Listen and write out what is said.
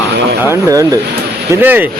ഉണ്ട് ഉണ്ട്. പിന്നെ.